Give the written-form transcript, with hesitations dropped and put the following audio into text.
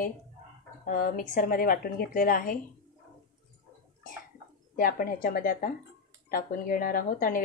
मिक्सरमध्ये वाटून घेतलेलं आहे, ते आपण ह्याच्यामध्ये आता टाकून घेणार आहोत आणि.